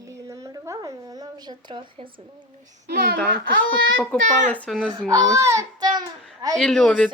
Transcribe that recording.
Намалювала, але вона вже трохи змилась. Ну, да, ти ж покупалась, вона змилася. Там І Льові.